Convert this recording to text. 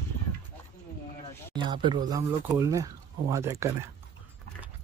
यहाँ पे रोज़ा हम लोग खोलने और वहाँ चेक करें।